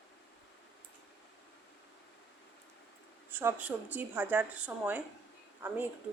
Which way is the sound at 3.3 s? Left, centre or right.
Centre.